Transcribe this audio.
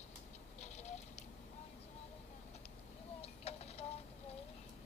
Alright, so I don't know. You guys go to.